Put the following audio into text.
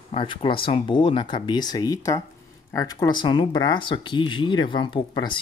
Uma articulação boa na cabeça aí, tá? Articulação no braço aqui, gira, vai um pouco para